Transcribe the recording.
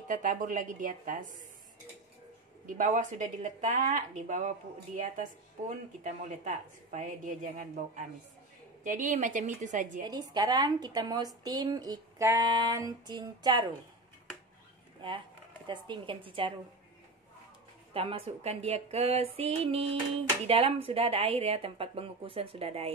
Kita tabur lagi di atas. Di bawah sudah diletak, di atas pun kita mau letak supaya dia jangan bau amis. Jadi macam itu saja. Jadi sekarang kita mau steam ikan cincaru. Ya, kita steam ikan cincaru. Kita masukkan dia ke sini. Di dalam sudah ada air ya, tempat pengukusan sudah ada air.